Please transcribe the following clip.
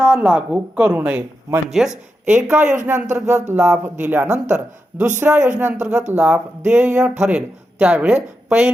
लागू करू नये. म्हणजेच एका योजनेअंतर्गत लाभ दिल्यानंतर दुसऱ्या योजनेअंतर्गत लाभ देय ठरेल, त्यावेळी.